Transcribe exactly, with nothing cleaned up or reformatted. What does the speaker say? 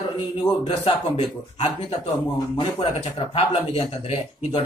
ನೀವು ಡ್ರೆಸ್ ಹಾಕೊಬೇಕು. ಅಗ್ನಿ ತತ್ವ ಮಣಿಪೂರಕ ಚಕ್ರ ಪ್ರಾಬ್ಲಮ್ ಇದೆ ಅಂತಂದ್ರೆ ಈ ದೊಡ್ಡ.